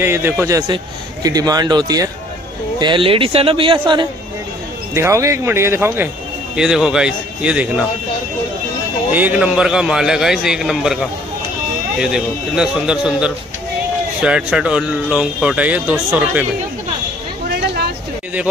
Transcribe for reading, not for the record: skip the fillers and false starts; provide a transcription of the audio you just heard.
ये देखो जैसे कि डिमांड होती है। ये लेडीज है ना भैया सारे, दिखाओगे एक मिनट, ये दिखाओगे? ये देखो गाइस, ये देखना एक नंबर का माल है गाइस, एक नंबर का। ये देखो कितना सुंदर सुंदर स्वेट शर्ट और लॉन्ग कोट है ये 200 रुपये में। ये देखो।